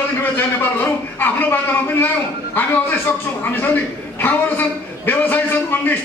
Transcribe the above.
जय नेपाल गरौँ, आफ्नो बाटोमा पनि लागौँ। हामी अझै सक्छौँ, हामीसँग नि ठाउँहरू छन्, व्यवसायी छन्, अन्य।